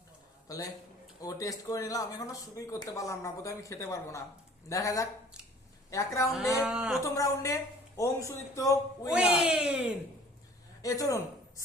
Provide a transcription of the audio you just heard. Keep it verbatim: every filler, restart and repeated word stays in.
তাহলে ও টেস্ট করে নিলাম, আমি এখনো শুরুই করতে পারলাম না, বোধহয় আমি খেতে পারবো না। দেখা যাক, এক রাউন্ডে, প্রথম রাউন্ডে অংশুদিত্য উইন। এ চলুন।